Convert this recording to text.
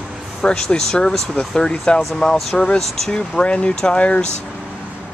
Freshly serviced with a 30,000 mile service, two brand new tires.